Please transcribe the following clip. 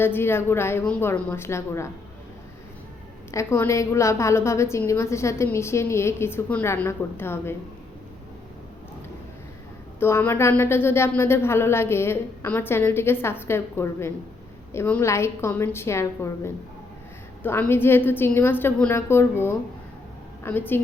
জিরা গুঁড়া এবং গরম মশলা গুঁড়া। এখন এগুলা ভালোভাবে চিংড়ি মাছের সাথে মিশিয়ে নিয়ে কিছুক্ষণ রান্না করতে হবে। তো আমার রান্নাটা যদি আপনাদের ভালো লাগে আমার চ্যানেলটিকে সাবস্ক্রাইব করবেন এবং like, comment, share করবেন। তো আমি যেহেতু চিংড়ি মাছটা ভুনা করব, আমি চিংড়ি